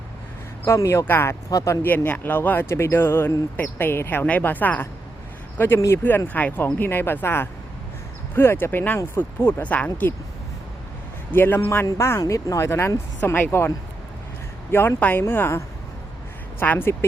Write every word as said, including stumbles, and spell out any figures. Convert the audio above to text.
ก็มีโอกาสพอตอนเย็นเนี่ย เราก็จะไปเดินเตะๆแถว Night Bazaar ก็จะมีเพื่อนขายของที่ Night Bazaar เพื่อจะไปนั่งฝึกพูดภาษาอังกฤษ เยอรมันบ้างนิดหน่อยตอนนั้นสมัยก่อน ย้อนไปเมื่อ สามสิบ ปี